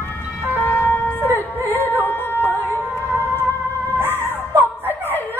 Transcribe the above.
เสด็จพี่รู้บ้างไหม หม่อมฉันเห็น